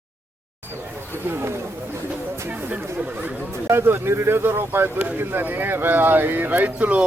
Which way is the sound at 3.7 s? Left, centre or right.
Right.